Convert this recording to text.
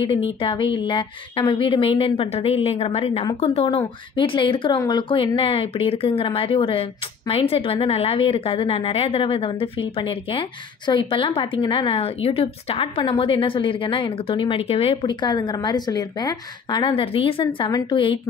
வீடு நீட்டாகவே இல்லை, நம்ம வீடு மெயின்டைன் பண்ணுறதே இல்லைங்கிற மாதிரி நமக்கும் தோணும். வீட்டில் இருக்கிறவங்களுக்கும் என்ன இப்படி இருக்குங்கிற மாதிரி ஒரு மைண்ட் செட் வந்து நல்லாவே இருக்காது. நான் நிறையா தடவை இதை வந்து ஃபீல் பண்ணியிருக்கேன். ஸோ இப்போல்லாம் பார்த்தீங்கன்னா நான் யூடியூப் ஸ்டார்ட் பண்ணும் போது என்ன சொல்லியிருக்கேன்னா, எனக்கு துணி மடிக்கவே பிடிக்காதுங்கிற மாதிரி சொல்லியிருப்பேன். ஆனால் அந்த ரீசன் 7 to 8.